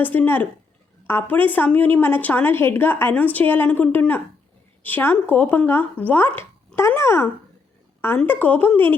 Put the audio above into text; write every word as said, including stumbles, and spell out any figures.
వస్తున్నారు. అప్పుడే సంయుని మన ఛానల్ హెడ్గా అనౌన్స్ చేయాలనుకుంటున్నా. శ్యామ్ కోపంగా, వాట్, తనా? అంత కోపం దేనికి?